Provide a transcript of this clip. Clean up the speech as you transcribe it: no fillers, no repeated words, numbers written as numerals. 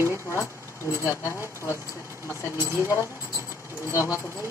में थोड़ा फूल जाता है, थोड़ा सा मसल लीजिए ज़रा सा, गूंदा हुआ तो है।